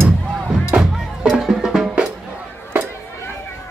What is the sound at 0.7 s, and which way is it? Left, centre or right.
Music, centre.